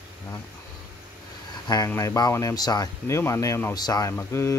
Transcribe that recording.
Đó. Hàng này bao anh em xài, nếu mà anh em nào xài mà cứ.